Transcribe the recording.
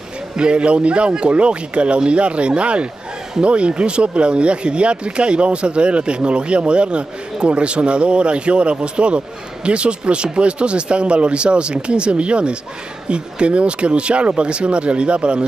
La unidad oncológica, la unidad renal, ¿no? Incluso la unidad geriátrica, y vamos a traer la tecnología moderna con resonador, angiógrafos, todo. Y esos presupuestos están valorizados en 15 millones y tenemos que lucharlo para que sea una realidad para nuestra.